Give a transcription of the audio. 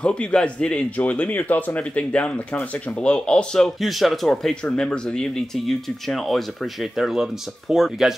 Hope you guys did enjoy. Leave me your thoughts on everything down in the comment section below. Also, huge shout out to our Patreon members of the MDT YouTube channel. Always appreciate their love and support. If you guys